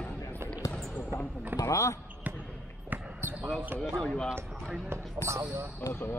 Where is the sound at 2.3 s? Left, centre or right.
Right.